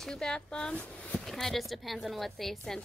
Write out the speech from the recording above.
Two bath bombs. It kind of just depends on what they sent.